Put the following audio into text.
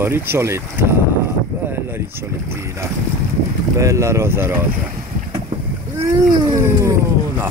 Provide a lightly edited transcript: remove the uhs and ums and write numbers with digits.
Riccioletta, bella ricciolettina, bella rosa rosa. No.